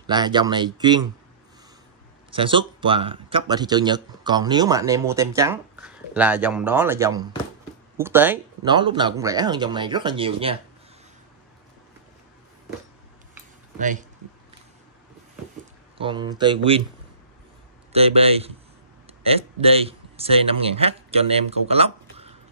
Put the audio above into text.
Là dòng này chuyên sản xuất và cấp ở thị trường Nhật. Còn nếu mà anh em mua tem trắng là dòng đó là dòng quốc tế, nó lúc nào cũng rẻ hơn dòng này rất là nhiều nha. Đây, con Twin TB SD C5000H cho anh em câu cá lóc.